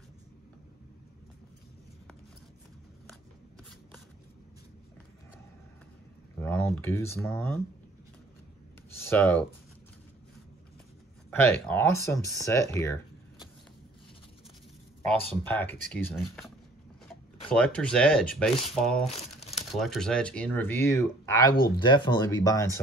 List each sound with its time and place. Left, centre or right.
6.4 s speech: centre
9.0 s speech: centre
11.2 s speech: centre
15.4 s speech: centre